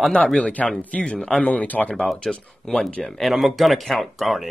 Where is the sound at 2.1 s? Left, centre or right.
Centre.